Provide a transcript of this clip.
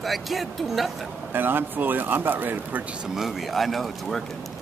I can't do nothing. And I'm about ready to purchase a movie. I know it's working.